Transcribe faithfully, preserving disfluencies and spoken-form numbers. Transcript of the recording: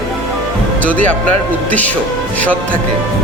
যদি আপনার উদ্দেশ্য সৎ থাকে।